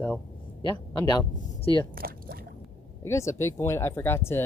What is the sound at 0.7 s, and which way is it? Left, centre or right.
Speech, centre.